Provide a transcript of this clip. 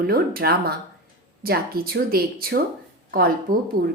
হলো ড্রামা। যা কিছু দেখছ কল্প পূর্বে।